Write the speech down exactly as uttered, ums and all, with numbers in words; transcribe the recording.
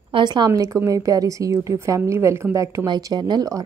अस्सलाम वालेकुम मेरी प्यारी सी YouTube family, welcome back to my channel। और।